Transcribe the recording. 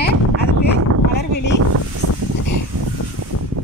அதுக்கு மலர்விழி.